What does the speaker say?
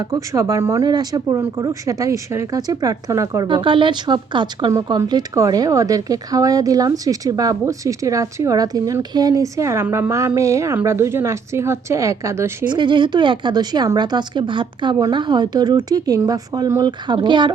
রাখুক, সবার মনের আশা পূরণ করুক, সেটা ঈশ্বরের কাছে প্রার্থনা করব। সকালের সব কাজকর্ম কমপ্লিট করে ওদেরকে খাওয়াইয়া দিলাম। সৃষ্টির বাবু, সৃষ্টি রাত্রি, ওরা তিনজন খেয়ে নিছে। আর আমরা মা মেয়ে আমরা দুইজন আসছি হচ্ছে একাদশী। আজকে যেহেতু একাদশী, আমরা তো আজকে ভাত খাবো না, হয়তো রুটি কিংবা ফলমূল খাবো। আর।